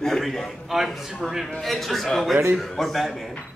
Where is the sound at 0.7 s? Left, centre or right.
Centre.